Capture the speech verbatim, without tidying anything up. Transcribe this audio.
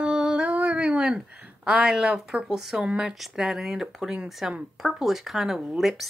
Hello everyone! I love purple so much that I end up putting some purplish kind of lips.